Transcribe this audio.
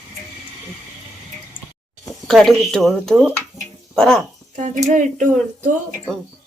കടുകിട്ട് കൊടുത്തു. പറ. കടുക് ഇട്ട് കൊടുത്തു.